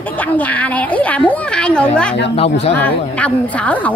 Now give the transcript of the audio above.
Cái căn nhà này ý là muốn hai người á đồng sở hữu. Đồng sở hữu.